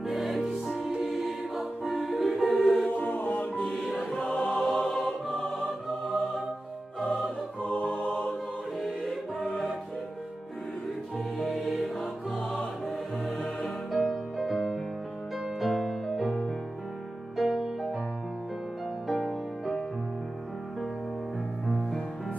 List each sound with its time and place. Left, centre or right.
0.0 s music: centre
3.0 s music: left
3.3 s music: centre
4.2 s choir: centre
4.6 s choir: centre
5.7 s music: centre
7.9 s choir: left
8.8 s music: centre
11.3 s music: centre
19.0 s music: centre
21.6 s music: centre